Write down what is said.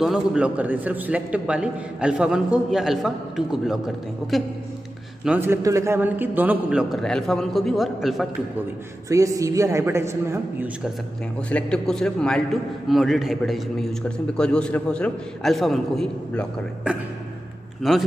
दोनों को ब्लॉक करते हैं, सिर्फ सिलेक्टिव वाले अल्फा 1 को या अल्फा 2 को ब्लॉक करते हैं। Okay, non selective लिखा है मैंने कि दोनों को ब्लॉक कर रहा है, अल्फा 1 को भी और अल्फा 2 को भी। सो ये सीवियर हाइपरटेंशन में हम यूज कर सकते हैं, और सिलेक्टिव को सिर्फ mild to moderate hypertension में यूज करते हैं, because वो सिर्फ और सिर्फ अल्फा 1 को ही ब्लॉक कर रहे हैं। नॉन।